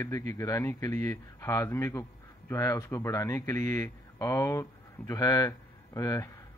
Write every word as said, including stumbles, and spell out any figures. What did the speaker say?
की गिरानी के लिए, हाजमे को जो है उसको बढ़ाने के लिए और जो है।